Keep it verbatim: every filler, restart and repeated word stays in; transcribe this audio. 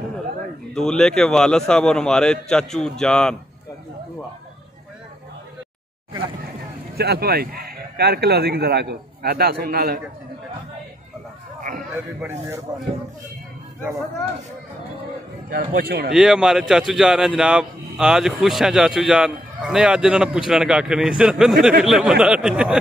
दूल्हे के वालिद साहब और हमारे चाचू जान। चल भाई, कर क्लोजिंग जरा को आधा सुन नाल। बड़ी मेहरबानी। चलो। चल पूछो। ये हमारे चाचू जान हैं जनाब, आज खुश हैं चाचू जान। नहीं, अज इन्होंने पुछना कख नहीं, सिर्फ इन्होंने फिल्म बनानी।